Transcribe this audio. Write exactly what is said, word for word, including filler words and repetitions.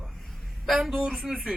Ben doğrusunu söylüyorum.